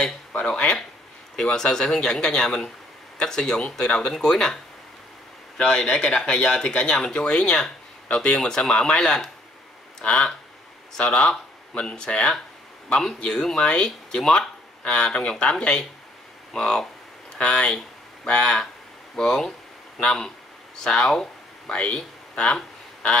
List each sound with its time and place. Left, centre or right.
0.3 s a sound: centre
1.3 s speech: centre
5.6 s speech: centre
14.9 s speech: left